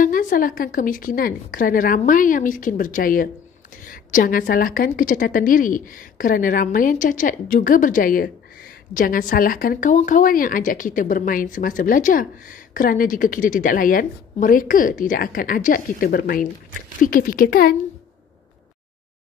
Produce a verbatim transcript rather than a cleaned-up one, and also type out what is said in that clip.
Jangan salahkan kemiskinan kerana ramai yang miskin berjaya. Jangan salahkan kecacatan diri kerana ramai yang cacat juga berjaya. Jangan salahkan kawan-kawan yang ajak kita bermain semasa belajar kerana jika kita tidak layan, mereka tidak akan ajak kita bermain. Fikir-fikirkan.